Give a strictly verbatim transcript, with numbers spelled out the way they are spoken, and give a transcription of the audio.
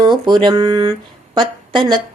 पुरं पत्तन।